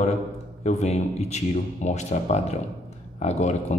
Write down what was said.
Eu venho e tiro mostrar padrão. Agora, quando